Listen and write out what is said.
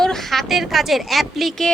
হাতের কাজের অ্যাপ্লিকে।